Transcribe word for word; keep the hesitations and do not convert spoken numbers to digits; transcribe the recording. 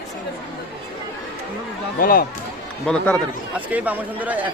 বলো। বলো তাড়াতাড়ি। আজকে এই বামনসুন্দর।